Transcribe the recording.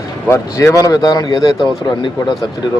వారి జీవన విధానానికి ఏదైతే అవసరం అన్నీ కూడా సబ్సిడీ.